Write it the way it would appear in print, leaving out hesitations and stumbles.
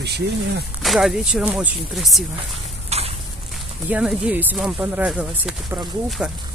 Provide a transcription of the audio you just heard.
Освещение. Да, вечером очень красиво. Я надеюсь, вам понравилась эта прогулка.